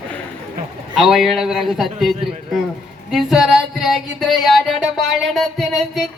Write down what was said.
ಅವ ಹೇಳದ್ರಾಗ ಸತ್ಯ ಐತ್ರಿ. ದಿವಸ ರಾತ್ರಿ ಆಗಿದ್ರೆ ಯಾಡ್ಯಾಡ ಬಾಳೆಹಣ್ಣ ತಿನ್ನಿಸ್ತಿದ್ದೆ.